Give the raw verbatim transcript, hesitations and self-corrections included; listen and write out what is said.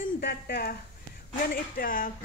That uh, when it uh,